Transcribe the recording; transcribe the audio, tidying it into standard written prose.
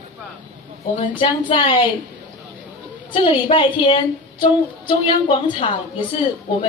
我们将在这个礼拜天中央广场，也是我们。